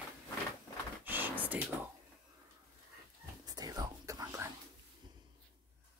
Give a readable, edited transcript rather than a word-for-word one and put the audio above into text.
Shh, stay low. Stay low. Come on, Glenn.